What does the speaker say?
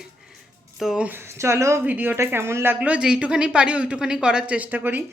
তো চলো, ভিডিওটা কেমন লাগলো, যেইটুখানি পারি ওইটুখানি করার চেষ্টা করি।